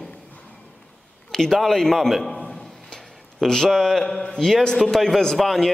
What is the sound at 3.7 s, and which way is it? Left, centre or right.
A man's voice, centre.